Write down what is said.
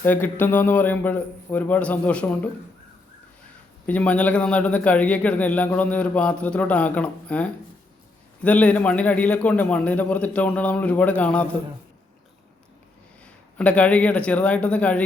കിട്ടുന്നു പറയുമ്പോൾ ഒരുപാട് സന്തോഷമുണ്ട്. പിന്നെ മഞ്ഞളൊക്കെ നന്നായിട്ടൊന്ന് കഴുകിയൊക്കെ എടുക്കണം. എല്ലാം കൂടെ ഒന്ന് ഒരു പാത്രത്തിലോട്ടാക്കണം. ഇതല്ലേ ഇതിന്റെ മണ്ണിനടിയിലൊക്കെ ഉണ്ട്. മണ്ണിന്റെ പുറത്തിട്ടുകൊണ്ടാണ് നമ്മൾ ഒരുപാട് കാണാത്തത്. കണ്ട കഴുകിയിട്ട് ചെറുതായിട്ടൊന്ന് കഴുകി.